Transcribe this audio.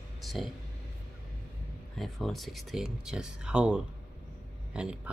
See, iPhone 16 just hold and it.